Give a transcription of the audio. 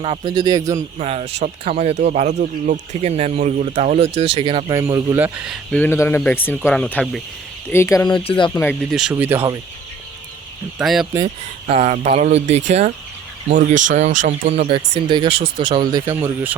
আপনি যদি একজন সৎ খামারি অথবা ভালো লোক থেকে নেন মুরগিগুলো, তাহলে হচ্ছে যে সেখানে আপনার এই মুরগিগুলো বিভিন্ন ধরনের ভ্যাকসিন করানো থাকবে। তো এই কারণে হচ্ছে যে আপনার একদিক দিয়ে সুবিধা হবে। তাই আপনি ভালো লোক দেখে মুরগির স্বয়ং সম্পূর্ণ ভ্যাকসিন দেখে, সুস্থ সবল দেখে মুরগির।